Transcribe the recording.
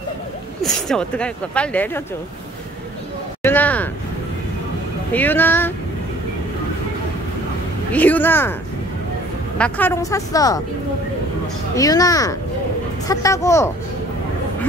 진짜 어떡할 거야. 빨리 내려줘. 이윤아, 이윤아, 이윤아, 마카롱 샀어. 이윤아, 샀다고.